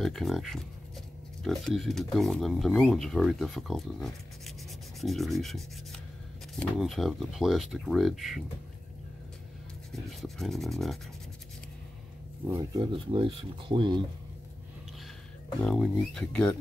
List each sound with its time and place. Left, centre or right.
0.0 s speech: centre
10.0 s speech: centre
12.4 s speech: centre
15.6 s speech: centre